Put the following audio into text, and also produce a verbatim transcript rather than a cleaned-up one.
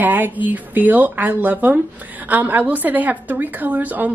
Baggy feel. I love them. Um, I will say they have three colors on.